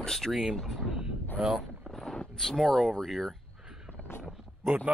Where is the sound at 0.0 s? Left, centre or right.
Centre.